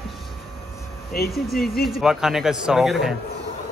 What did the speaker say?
ऐसी चीज हवा खाने का शौक है।